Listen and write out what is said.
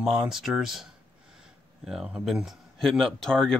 Monsters. You know, I've been hitting up Target.